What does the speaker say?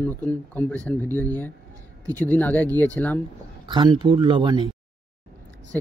নতুন competition video নিয়ে। কিছুদিন আগে গিয়েছিলাম খানপুর লবণে।